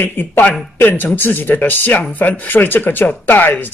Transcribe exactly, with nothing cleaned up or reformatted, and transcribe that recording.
一半变成自己的相分，所以这个叫带。